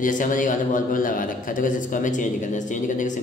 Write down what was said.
जैसे हमने ये वाला वॉलपेपर लगा रखा है तो इसको हमें चेंज करना है। चेंज करने के।